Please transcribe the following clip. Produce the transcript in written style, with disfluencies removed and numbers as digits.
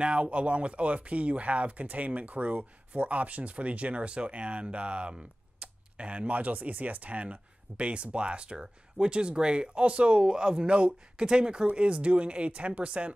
Now, along with OFP, you have Containment Crew for options for the Jyn Erso and Modulus ECS-10 base blaster, which is great. Also of note, Containment Crew is doing a 10%